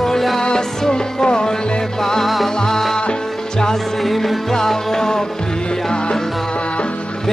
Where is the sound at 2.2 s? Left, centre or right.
Centre.